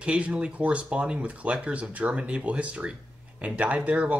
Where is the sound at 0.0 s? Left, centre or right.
Centre.